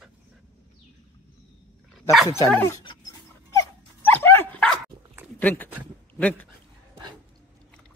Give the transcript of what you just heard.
That's a challenge. Drink, drink.